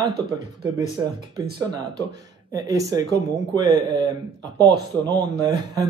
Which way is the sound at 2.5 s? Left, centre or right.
Centre.